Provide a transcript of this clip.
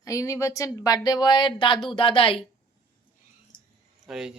ইনি হচ্ছেন বার্থডে বয়ের দাদু, দাদাই। আর এই যে।